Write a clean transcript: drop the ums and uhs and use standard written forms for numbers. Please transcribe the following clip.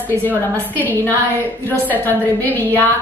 Spese con la mascherina e il rossetto andrebbe via.